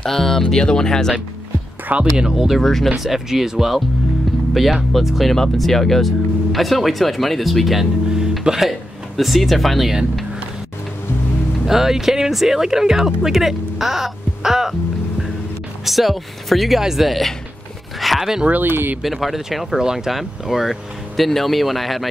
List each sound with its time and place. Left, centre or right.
0.0 s speech: centre
2.1 s speech: centre
2.6 s speech: centre
3.0 s speech: centre
4.9 s speech: centre
11.6 s speech: centre
15.8 s speech: centre
18.0 s a sound: centre
18.5 s speech: right
19.0 s speech: centre